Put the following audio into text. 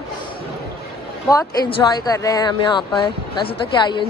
बहुत एंजॉय कर रहे हैं हम यहाँ पर। वैसे तो क्या ही।